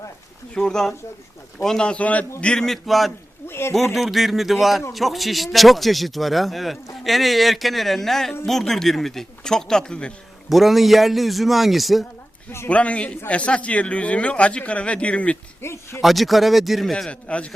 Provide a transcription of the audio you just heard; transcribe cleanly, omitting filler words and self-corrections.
Şuradan. Ondan sonra dirmit var. Burdur dirmidi var. Çok çeşitler var. Çok çeşit var ha. Evet. En iyi erken erenler Burdur dirmidi. Çok tatlıdır. Buranın yerli üzümü hangisi? Buranın esas yerli üzümü Acıkara ve dirmit. Acıkara ve Dirmit. Evet, Acıkara.